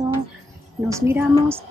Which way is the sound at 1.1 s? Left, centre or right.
Centre.